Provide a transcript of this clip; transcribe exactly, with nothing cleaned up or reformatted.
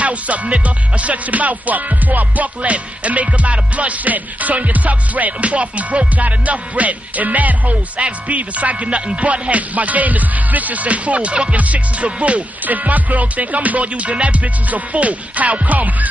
House up, nigga, or shut your mouth up before I buck lead and make a lot of bloodshed. Turn your tux red. I'm far from broke, got enough bread. And mad hoes, ask Beavis, I get nothing but head. My game is vicious and cruel, fucking chicks is a rule. If my girl think I'm loyal, then that bitch is a fool. How come?